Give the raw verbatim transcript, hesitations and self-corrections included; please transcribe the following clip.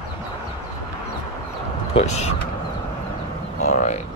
Push. All right.